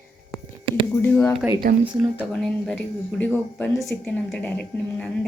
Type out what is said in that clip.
ಇಲ್ಲಿ ಗುಡಿಗೆ ಹೋಗಕ್ಕೆ ಐಟಮ್ಸನ್ನು ತೊಗೊಂಡೇನು. ಬರೀ ಗುಡಿಗೆ ಹೋಗಿ ಬಂದು ಸಿಗ್ತೀನಂತೆ ಡೈರೆಕ್ಟ್ ನಿಮ್ಗೆ ನಾನು.